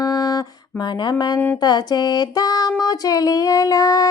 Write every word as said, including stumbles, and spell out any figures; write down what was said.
మనమంత చేద్దాము చెలియలారా.